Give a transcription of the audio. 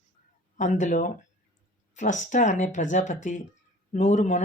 అందులో త్వష్ట అనే ప్రజాపతి 100 మొనలు.